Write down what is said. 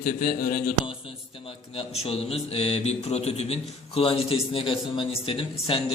Tepe öğrenci otomasyon sistemi hakkında yapmış olduğumuz bir prototipin kullanıcı testine katılmanı istedim. Sen de